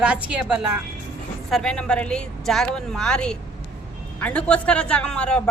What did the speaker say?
ರಾಜಕೀಯ ಬಲ, ಸರ್ವೆ ನಂಬರಲ್ಲಿ ಜಾಗವನ್ನು ಮಾರಿ ಹಣಕ್ಕೋಸ್ಕರ ಜಾಗ ಮಾರೋ.